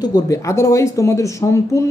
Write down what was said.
করবে, আদারওয়াইজ তোমাদের সম্পূর্ণ।